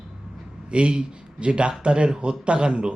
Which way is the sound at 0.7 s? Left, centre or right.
Right.